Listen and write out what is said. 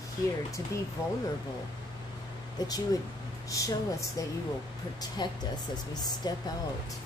Here to be vulnerable, that you would show us that you will protect us as we step out.